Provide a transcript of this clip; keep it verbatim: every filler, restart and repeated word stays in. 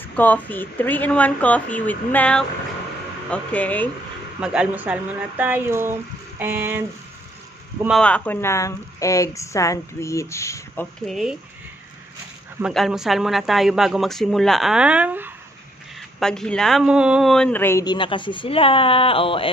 Coffee. three in one coffee with milk. Okay? Mag-almusal muna tayo. And gumawa ako ng egg sandwich. Okay? Mag-almusal muna tayo bago magsimula ang paghilamon. Ready na kasi sila. O,